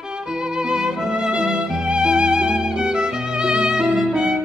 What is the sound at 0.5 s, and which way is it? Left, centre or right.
Music, centre.